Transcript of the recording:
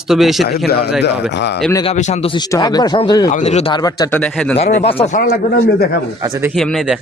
তবে এসে দেখে নেওয়ার জায়গা হবে। হ্যাঁ। এমনি গাভী শান্তশিষ্ট হবে। একবার শান্তশিষ্ট। আমাদের একটু ধারবার চারটা দেখাই দেন। ধারের বাচ্চা ছাড়া লাগবে না, আমি দেখাবো। আচ্ছা দেখি, এমনি।